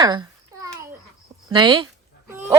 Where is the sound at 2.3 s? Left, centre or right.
Centre.